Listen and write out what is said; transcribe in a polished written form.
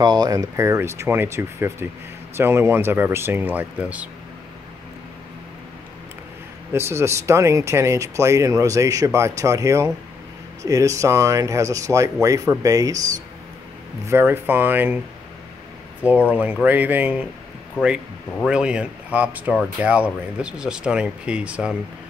Tall, and the pair is $22.50. It's the only ones I've ever seen like this. This is a stunning 10-inch plate in Rosacea by Tuthill. It is signed, has a slight wafer base, very fine floral engraving, great brilliant hobstar gallery. This is a stunning piece. I'm